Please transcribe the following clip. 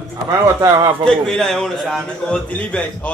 Aban wɔ taa hɔ afa. Cake wei na yɛn ho no saa no, it was delivered.